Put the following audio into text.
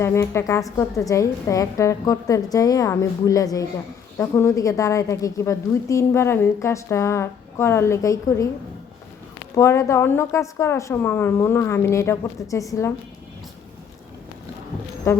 আমি একটা কাজ করতে যাই, তা একটা করতে যাই আমি ভুলে যাই গা। তখন ওদিকে দাঁড়ায় থাকি কিংবা দুই তিনবার আমি ওই কাজটা করার লেগাই করি। পরে তো অন্য কাজ করার সময় আমার মনে হয় আমি না এটা করতে চাইছিলাম। তো।